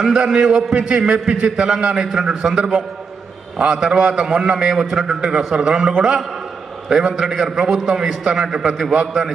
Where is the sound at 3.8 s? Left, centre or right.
Centre.